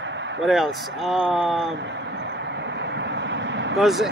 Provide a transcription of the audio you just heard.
What else? Because